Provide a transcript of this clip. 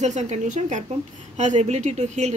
Results and conclusion, Karpam has ability to heal